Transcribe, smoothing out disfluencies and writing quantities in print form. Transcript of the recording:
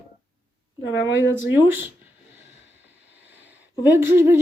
Dobra, moi drodzy, już. Bo większość będzie.